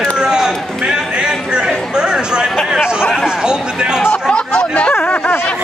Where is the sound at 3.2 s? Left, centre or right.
Centre.